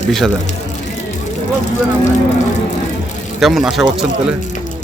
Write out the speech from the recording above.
20,000। কেমন আশা করছেন তাহলে?